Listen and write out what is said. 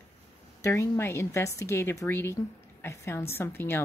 During my investigative reading, I found something else.